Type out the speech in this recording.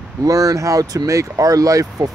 Learn how to make our life